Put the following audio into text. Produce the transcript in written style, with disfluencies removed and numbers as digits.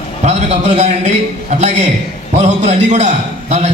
ప్రాథమిక హక్కులు కానివ్వండి, అట్లాగే పౌర హక్కులు అన్నీ కూడా.